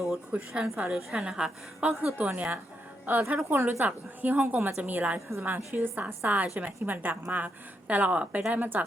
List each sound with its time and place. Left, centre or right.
0.3 s a woman's voice: centre
2.1 s a woman's voice: right